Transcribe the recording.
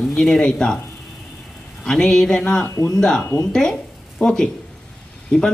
Engineer అవుతా అనే ఏదైనా ఉందా? ఉంటే ఓకే, ఇబ్బంది.